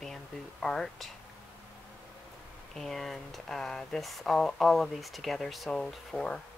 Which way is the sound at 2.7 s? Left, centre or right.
Centre.